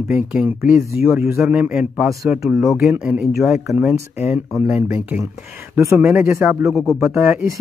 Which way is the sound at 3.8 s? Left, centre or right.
Right.